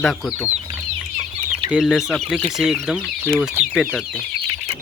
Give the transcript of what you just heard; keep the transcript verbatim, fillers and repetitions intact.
दाखवतो ते लस आपले कसे एकदम व्यवस्थित पेतात ते.